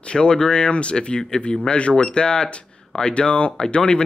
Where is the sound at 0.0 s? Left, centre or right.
Left.